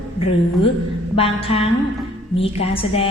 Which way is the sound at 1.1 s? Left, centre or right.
Centre.